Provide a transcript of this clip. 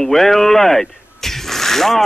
When light.